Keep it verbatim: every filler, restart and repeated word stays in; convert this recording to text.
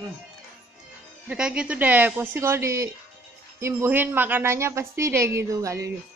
Udah kayak gitu deh, pasti kalau diimbuhin makanannya pasti deh gitu kali.